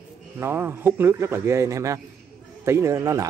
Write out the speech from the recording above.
Nó hút nước rất là ghê anh em ha. Tí nữa nó nở.